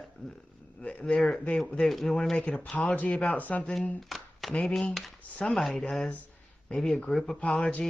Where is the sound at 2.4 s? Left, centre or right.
Centre.